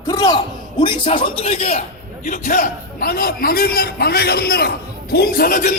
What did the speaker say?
그러나 우리 자손들에게 이렇게 망해가는 나라, 공산화된.